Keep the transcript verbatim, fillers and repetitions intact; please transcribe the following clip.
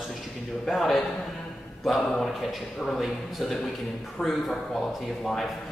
That you can do about it, Mm-hmm. but we want to catch it early so that we can improve our quality of life.